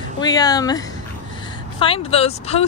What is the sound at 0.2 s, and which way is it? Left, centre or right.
Speech, centre.